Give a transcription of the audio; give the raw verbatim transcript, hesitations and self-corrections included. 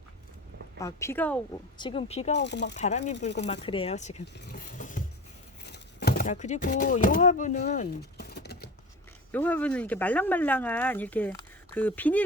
막 비가 오고, 지금 비가 오고 막 바람이 불고 막 그래요 지금. 자, 그리고 요 화분은 요 화분은 이렇게 말랑말랑한 이렇게 그 비닐.